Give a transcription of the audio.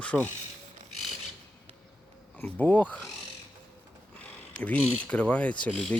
Що Бог, він відкривається людині.